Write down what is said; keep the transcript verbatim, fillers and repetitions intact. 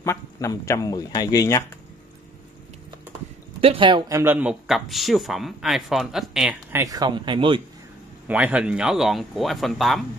Max năm trăm mười hai gi ga bai nha. Tiếp theo em lên một cặp siêu phẩm iPhone ích e hai không hai mươi, ngoại hình nhỏ gọn của iPhone tám.